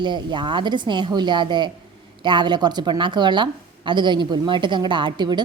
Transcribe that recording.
യാതൊരു സ്നേഹവും ഇല്ലാതെ രാവിലെ കുറച്ച് പിണ്ണാക്ക് വെള്ളം, അത് കഴിഞ്ഞ് പുൽമാട്ടേക്ക് അങ്ങോട്ട് ആട്ടിവിടും.